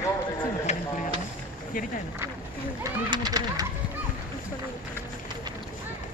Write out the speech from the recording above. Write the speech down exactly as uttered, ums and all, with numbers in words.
やりたいの？右も取れるの？